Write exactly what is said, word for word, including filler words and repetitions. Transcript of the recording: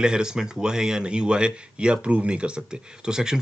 Harassment हुआ है या नहीं हुआ है, ये आप प्रूव नहीं कर सकते। तो सेक्शन।